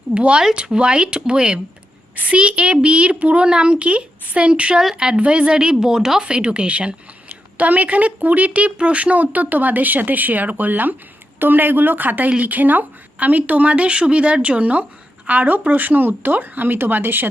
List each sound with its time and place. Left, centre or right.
0.1 s a woman's voice: right
6.3 s a woman's voice: right